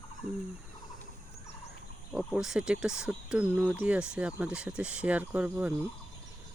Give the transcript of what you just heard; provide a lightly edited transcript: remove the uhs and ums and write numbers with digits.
অপর সাইডে একটা ছোট্ট নদী আছে, আপনাদের সাথে শেয়ার করব আমি।